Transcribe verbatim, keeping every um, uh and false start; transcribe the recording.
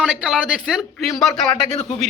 অনেক কালার দেখছেন, ক্রিম বার কালারটা কিন্তু খুবই।